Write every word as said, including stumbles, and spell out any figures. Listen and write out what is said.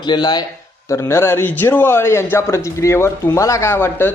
म्हटलेलं आहे. तर नरहरी झिरवळ यांच्या प्रतिक्रियेवर तुम्हाला काय वाटतं?